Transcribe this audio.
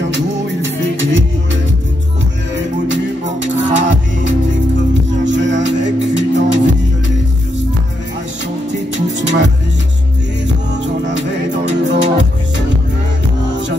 Où il fait gris, les monuments crades. J'ai avec une envie à chanter toute ma vie. J'en avais dans le ventre.